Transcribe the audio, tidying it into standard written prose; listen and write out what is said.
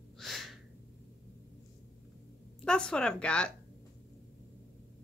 That's what I've got.